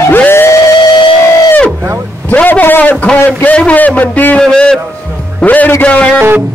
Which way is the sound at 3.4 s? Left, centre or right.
Centre.